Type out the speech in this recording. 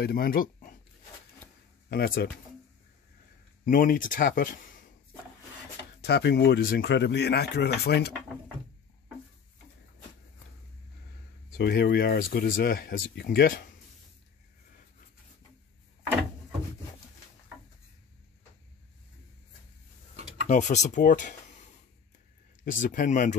The mandrel, and that's it. No need to tap it. Tapping wood is incredibly inaccurate, I find. So here we are, as good as you can get. Now for support, this is a pen mandrel.